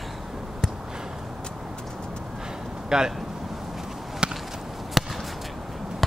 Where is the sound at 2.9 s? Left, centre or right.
Centre.